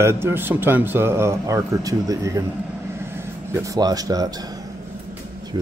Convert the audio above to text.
There's sometimes a arc or two that you can get flashed at through.